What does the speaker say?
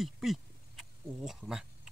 2 โอ้ มา